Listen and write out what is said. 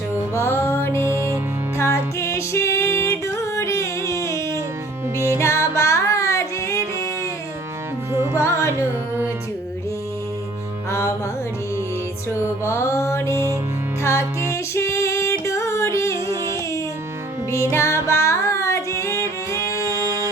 শ্রবণে থাকে সে দূরে, বিনা বাজে রে ভুবন জুড়ে। আমারই শ্রবণে থাকে সে দূরে, বিনা বাজে রে।